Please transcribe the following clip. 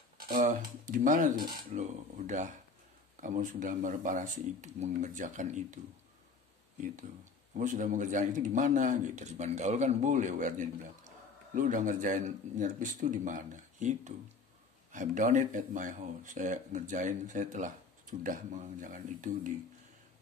Di mana tuh lo udah, kamu sudah mereparasi itu, mengerjakan itu, gitu. Kamu sudah mengerjakan itu di mana? Gitu. Terjemahan gaul kan boleh, where-nya dibilang. Lu udah ngerjain nyervis itu di mana? Gitu. I've done it at my house. Saya ngerjain, saya telah sudah mengerjakan itu di.